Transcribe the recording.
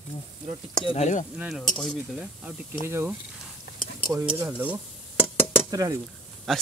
ଟିକେ ଢାଳିବା? ନାଇଁ ନାଇଁ, କହିବି ଯେତେବେଳେ ଆଉ ଟିକେ ହେଇଯାଉ, କହିବି ଯେତେବେଳେ ଢାଳିଦେବୁ। ଆସ୍ତେ ଢାଳିବୁ।